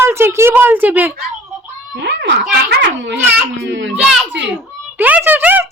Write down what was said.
বলছে কি বলছে বে? মাথা খারাপ যাচ্ছি। টেচু।